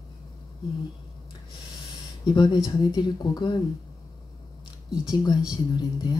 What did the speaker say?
이번에 전해드릴 곡은 이진관 씨 노래인데요.